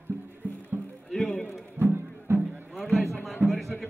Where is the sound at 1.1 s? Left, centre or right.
Centre.